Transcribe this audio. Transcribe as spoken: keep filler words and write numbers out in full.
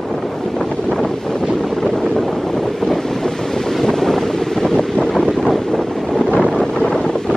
(no speech)